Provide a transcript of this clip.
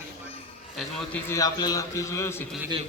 त्याच्यामुळे तिची आपल्याला तिची व्यवस्थित तिची काही.